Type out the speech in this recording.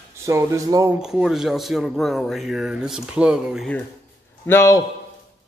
So this long cord, as y'all see on the ground right here, and it's a plug over here. No.